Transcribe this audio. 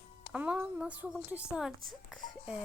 Ama nasıl olduysa artık.